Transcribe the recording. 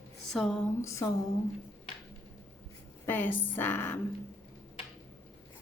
2283